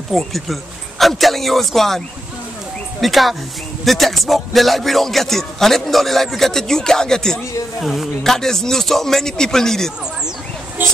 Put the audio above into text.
Poor people. I'm telling you what's going on. Because the textbook, the library don't get it. And if not the library get it, you can't get it. Because there's no, so many people need it.